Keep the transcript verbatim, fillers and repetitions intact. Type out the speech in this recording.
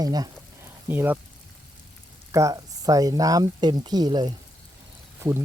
นะ นี่เรา กะใส่น้ำเต็มที่เลย ฝุ่น